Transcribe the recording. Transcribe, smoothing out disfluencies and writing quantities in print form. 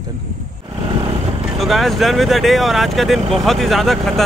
तो guys done with the day, और आज का दिन बहुत ही ज़्यादा खतरनाक।